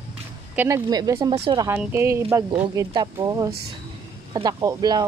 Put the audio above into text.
Kanagmi bala sang basurahan kay bag-o gid, tapos kadako bala.